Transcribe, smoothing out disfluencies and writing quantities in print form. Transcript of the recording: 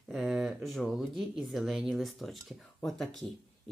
жолуді і зелені листочки. Отакі.